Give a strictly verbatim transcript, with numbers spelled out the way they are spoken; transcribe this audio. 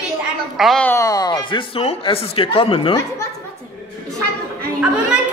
Ah, siehst du, es ist gekommen, ne? Warte, warte, warte. Ich habe noch einen. Aber man